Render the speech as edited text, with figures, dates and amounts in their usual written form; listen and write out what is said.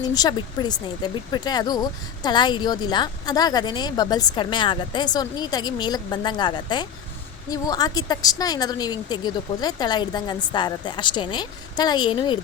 ನಿಮಿಷ ಬಿಟ್ಬಿಡಿ ಸ್ನೇಹಿತರೆ. ಬಿಟ್ಬಿಟ್ರೆ ಅದು ತಳ ಹಿಡಿಯೋದಿಲ್ಲ, ಅದಾಗದೇ ಬಬಲ್ಸ್ ಕಡಿಮೆ ಆಗುತ್ತೆ. ಸೊ ನೀಟಾಗಿ ಮೇಲಕ್ಕೆ ಬಂದಂಗೆ ಆಗತ್ತೆ. ನೀವು ಹಾಕಿದ ತಕ್ಷಣ ಏನಾದರೂ ನೀವು ಹಿಂಗೆ ತೆಗೆಯೋದಕ್ಕೆ ಹೋದರೆ ತಳ ಹಿಡ್ದಂಗೆ ಅನಿಸ್ತಾ ಇರುತ್ತೆ ಅಷ್ಟೇ, ತಳ ಏನೂ.